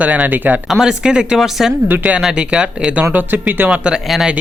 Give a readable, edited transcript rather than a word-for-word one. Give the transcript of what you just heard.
NID card. আমার স্ক্রিনে দেখতে পাচ্ছেন দুটো এনআইডি কার্ড, এই দুটো হচ্ছে পিতামাতার এনআইডি।